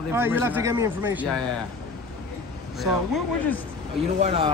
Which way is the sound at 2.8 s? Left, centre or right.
Centre.